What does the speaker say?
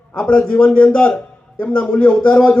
આપણા જીવનની અંદર એમના મૂલ્ય ઉતારવા.